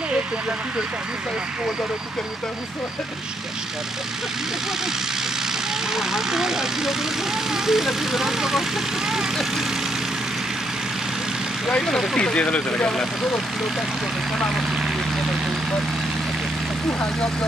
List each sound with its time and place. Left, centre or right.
5.9 s speech: centre
11.8 s speech: centre
12.2 s speech: left